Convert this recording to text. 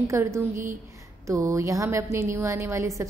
कर दूँगी। तो यहाँ मैं अपने न्यू आने वाले सब।